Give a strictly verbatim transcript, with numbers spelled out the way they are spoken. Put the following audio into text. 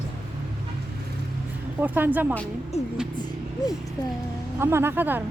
Ortanca mı alayım? Evet. Lütfen. Ama ne kadar?